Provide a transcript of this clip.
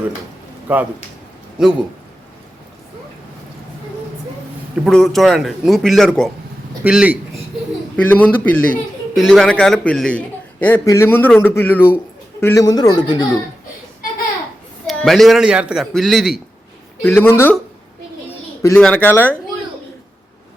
కాదు, నువ్వు ఇప్పుడు చూడండి, నువ్వు పిల్లి అనుకో. పిల్లి, పిల్లి ముందు పిల్లి, పిల్లి వెనకాల పిల్లి, పిల్లి ముందు రెండు పిల్లులు, పిల్లి ముందు రెండు పిల్లులు. మళ్ళీ వినండి జాగ్రత్తగా. పిల్లిది, పిల్లి ముందు పిల్లి, వెనకాల.